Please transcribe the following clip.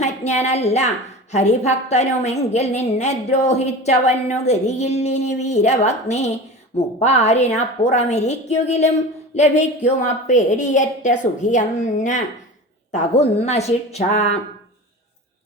ജ്ഞനല്ല ഹരിഭക്തനുമെങ്കിൽ നിന്നെ ദ്രോഹിച്ചവന്നു ഗതിയില്ലിനി വീരപത്നി. മുപ്പാരിനപ്പുറമിരിക്കുകിലും ലഭിക്കുമപ്പേടിയറ്റ സുഖിയന്ന് തകുന്ന ശിക്ഷ.